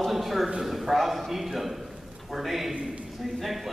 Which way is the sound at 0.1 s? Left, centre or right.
Centre.